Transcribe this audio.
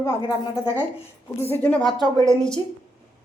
আগে রান্নাটা দেখাই। পুটুসের জন্য ভাতটাও বেড়ে নিয়েছি।